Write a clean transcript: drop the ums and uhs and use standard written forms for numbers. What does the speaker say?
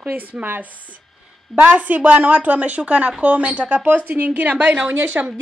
Christmas. Basi bwana, watu wameshuka na comment, akaposti nyingine ambayo inaonyesha.